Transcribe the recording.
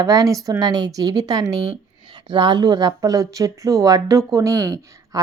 రవాణిస్తున్న నీ జీవితాన్ని రాళ్ళు రప్పలు చెట్లు అడ్డుకుని.